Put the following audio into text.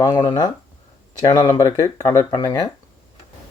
வாங்கணுன்னா channel நம்பருக்கு contact பண்ணுங்கள்.